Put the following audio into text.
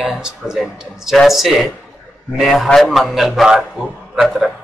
Tense, present tense. जैसे मैं हर मंगलवार को व्रत रखता।